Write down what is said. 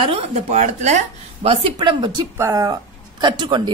இந்த பாடத்துல வசிப்பிடம் பற்றி கற்றுக்கொண்டீர்கள்.